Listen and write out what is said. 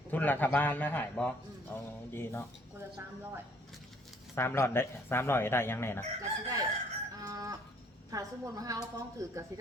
ทุนรัฐบาลมาให้บ่ อ๋อ ดีเนาะ คนละ 300 300 ได้ 300 ได้หยังแน่นะ ก็สิได้ ถ้าสมมุติว่าเฮาเอาของถืกก็สิไ